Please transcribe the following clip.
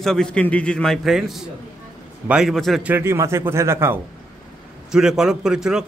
সব skin disease my friends. 22 বছরের ছেলেটি মাথায় কোথায় দেখাও, চুলে কলপ করেছিল।